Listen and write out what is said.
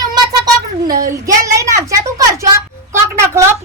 ઉંમર છે, કોક ઘેર લઈને આવશે, તું કરશો કોક ડખલો.